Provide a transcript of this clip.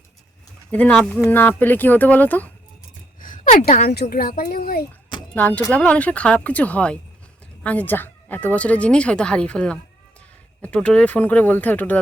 যদি না না পেলে কি হতো বলো তো? আর ডান চোখ লাফালে হয়। ডান চোখ লাফালে অনেক সময় খারাপ কিছু হয়। আমি যা, এত বছরের জিনিস হয়তো হারিয়ে ফেললাম। টোটোরে ফোন করে বলতে হবে, টোটো।